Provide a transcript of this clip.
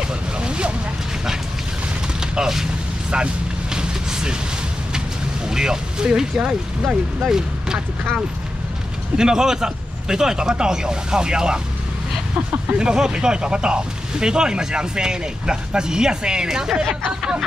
不用了。来，2、3、4、5、6。哎呦，彼只来加一空。你嘛看过白带鱼大腹肚哟啦，靠腰啊！你嘛看过白带鱼大腹肚，白带鱼嘛是人生的，嘛是鱼仔生的。